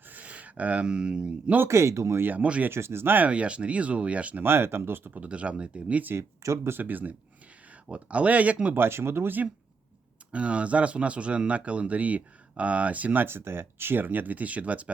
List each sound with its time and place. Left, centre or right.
0.1 s speech: right
1.7 s speech: right
2.2 s speech: right
2.6 s speech: right
3.2 s speech: right
4.4 s speech: right
5.2 s speech: right
6.1 s speech: right
6.7 s speech: right
7.9 s speech: right
8.7 s speech: right
10.3 s speech: right
13.2 s speech: right